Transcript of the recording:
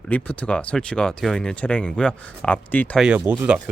리프트가 설치가 되어 있는 차량이고요. 앞뒤 타이어 모두 다